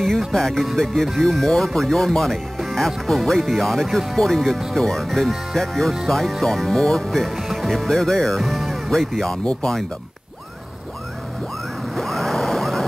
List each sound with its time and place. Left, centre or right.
0.3 s speech: centre
9.4 s speech: left
11.9 s a sound: centre